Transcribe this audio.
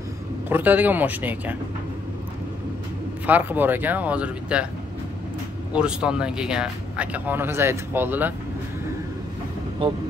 Quritadigan mashina ekan. Farqi bor ekan. Hozir bitta O'ristondan kelgan akaxonimiz aytib qoldilar. Xo'p.